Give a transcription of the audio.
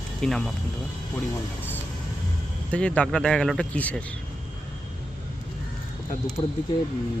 কী নাম আপনার দাদা? পরিমল দাস। যে দাগটা দেখা গেল ওটা কিসের? ওটা দুপুরের দিকে।